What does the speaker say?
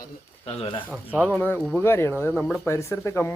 സാധുവല്ലേ? സാധുവാണ്, ഉപകാരിയാണ്. അതായത് നമ്മുടെ പരിസരത്തെ.